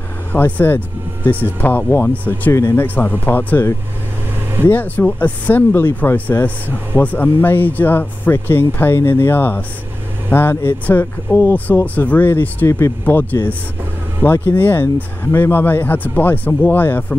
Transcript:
I said this is part one, so tune in next time for part two. The actual assembly process was a major freaking pain in the arse, and it took all sorts of really stupid bodges. Like in the end, me and my mate had to buy some wire from